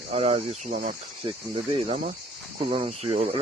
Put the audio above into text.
Arazi sulamak şeklinde değil ama kullanım suyu olarak.